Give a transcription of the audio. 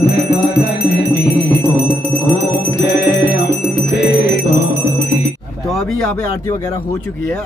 तो अभी यहाँ पे आरती वगैरह हो चुकी है।